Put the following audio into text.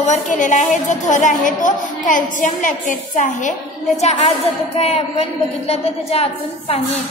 Cover केलेला आहे. जो थर आहे तो कॅल्शियम लॅक्टेटचा आहे. त्याच्या आत जर काय आपण बघितलं तर त्याच्या आतून पाणी.